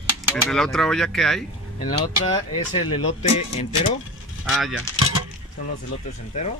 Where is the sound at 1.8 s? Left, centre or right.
Centre.